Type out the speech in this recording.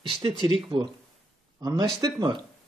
İşte trick bu. Anlaştık mı?